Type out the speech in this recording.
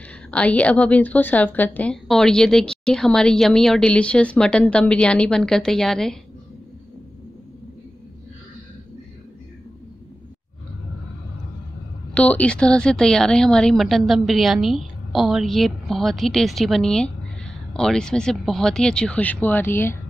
आइए अब हम इसको सर्व करते हैं। और ये देखिए हमारी यमी और डिलीशियस मटन दम बिरयानी बनकर तैयार है। तो इस तरह से तैयार है हमारी मटन दम बिरयानी और ये बहुत ही टेस्टी बनी है और इसमें से बहुत ही अच्छी खुशबू आ रही है।